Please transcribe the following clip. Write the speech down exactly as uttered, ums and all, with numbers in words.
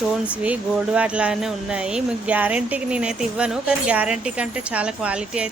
స్టోన్స్వి gold వాటిలాగానే ఉన్నాయి. మీకు గ్యారంటీకి నేనైతే ఇవ్వను, కానీ గ్యారంటీ కంటే చాలా క్వాలిటీ.